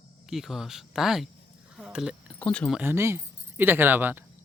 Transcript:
কি কস তাই? তাহলে কোন সময় এখানে এটা কেন আবার?